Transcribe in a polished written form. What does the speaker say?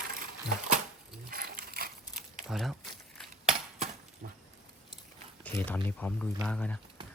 มา พอแล้ว มา โอเคตอนนี้พร้อมลุยมากแล้วนะ